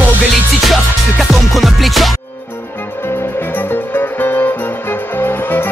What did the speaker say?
Долго ли течет котомку на плечо?